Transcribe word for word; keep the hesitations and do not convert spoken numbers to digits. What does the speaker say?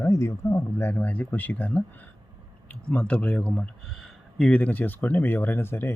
ఇది ఒక black magic వశీకరణ మంత్రప్రయోగం అన్నమాట. ఈ విధంగా చేసుకోండి. మీరు ఎవరైనా సరే.